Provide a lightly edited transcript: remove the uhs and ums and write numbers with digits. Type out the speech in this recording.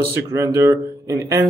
Render in